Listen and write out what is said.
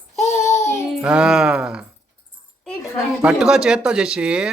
పట్టుకో చేత్తో చేసి.